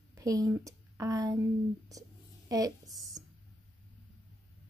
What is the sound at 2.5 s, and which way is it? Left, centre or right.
Speech, centre.